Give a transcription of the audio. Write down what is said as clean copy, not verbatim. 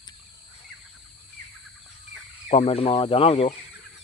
કોમેન્ટમાં જણાવજો.